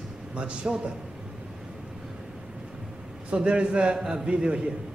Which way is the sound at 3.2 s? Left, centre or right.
Right.